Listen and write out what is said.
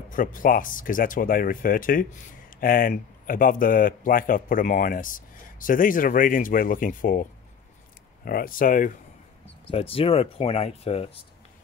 Put a plus because that's what they refer to, and above the black I've put a minus. So these are the readings we're looking for. All right, so it's 0.8 first.